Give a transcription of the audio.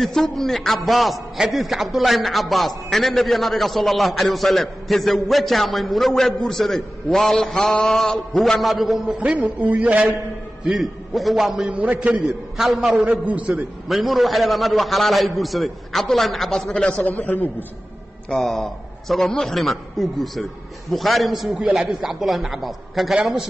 Bni Cabaas, xadiidka Cabdullaahi bni Cabaas, ana nebiya nabiga sala allahu calayh wasalam tasawajaha, Maymuuno waa guursaday, walxaal huwa nabigu muxrimun uu yahay. Fiiri, wuxuu waa Maymuuno keligeed, hal maruuna guursaday. Maymuuna waxay leedaha nabigo xalaalaha ay guursaday. Cabdullahi bni Cabaas wuxuu leedahay isagoo muxrim uu guursaday, isagoo muxrima uu guursaday. Bukhaari Muslim ku yaalla xadiidka Cabdullahi bni Cabaas, kan kalena Muslim.